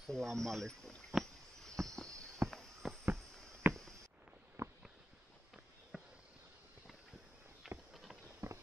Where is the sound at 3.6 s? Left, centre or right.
Right.